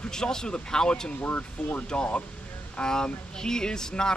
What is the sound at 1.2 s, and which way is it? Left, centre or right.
Speech, left.